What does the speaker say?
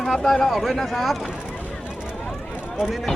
ครับได้แล้วออกด้วยนะครับ ตรงนี้นะ